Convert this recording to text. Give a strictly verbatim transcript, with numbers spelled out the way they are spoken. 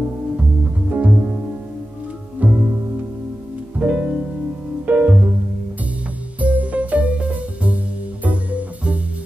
(no speech)